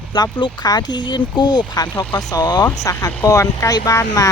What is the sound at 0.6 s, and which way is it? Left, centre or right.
Speech, left.